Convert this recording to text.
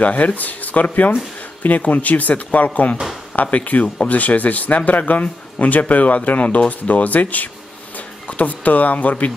GHz Scorpion, vine cu un chipset Qualcomm APQ 860 Snapdragon, un GPU Adreno 220. Tot am vorbit.